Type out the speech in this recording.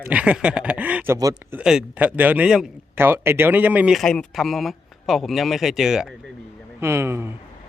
สมมติเอ้ยแถวเดี๋ยวนี้ยังแถวไอเดี๋ยวนี้ยังไม่มีใครทำแล้วมั้งเพราะผมยังไม่เคยเจออ่ะ ไม่มียังไม่ อืม